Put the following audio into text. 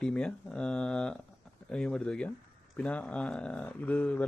എടുത്ത് വയ്ക്കുക. പിന്നെ ഇത്.